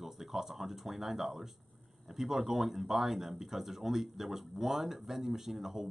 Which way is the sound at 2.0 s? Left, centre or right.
Centre.